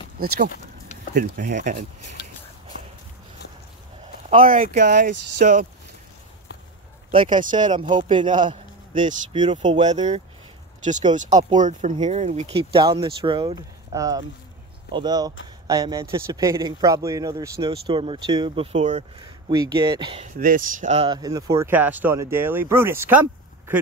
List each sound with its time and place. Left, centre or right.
1.1 s speech: right
4.3 s speech: right
7.1 s a man's voice: right